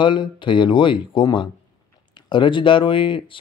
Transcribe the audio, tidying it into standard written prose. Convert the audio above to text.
થયેલ હોય, કોમા અરજદારોએ.